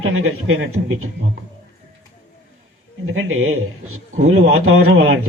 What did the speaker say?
గడిచిపోయినట్టు అనిపించింది మాకు. ఎందుకంటే స్కూల్ వాతావరణం అలాంటిది.